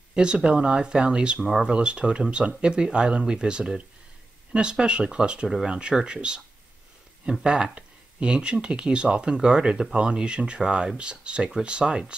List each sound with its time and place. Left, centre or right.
0.1 s speech: centre
7.4 s speech: centre